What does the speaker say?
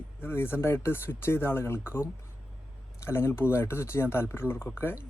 റീസെന്റായിട്ട് switch ചെയ്ത ആളുകൾക്കും അല്ലെങ്കിൽ പുതുതായിട്ട് സ്വിച്ച് ചെയ്യാൻ താല്പര്യമുള്ളവർക്കൊക്കെ.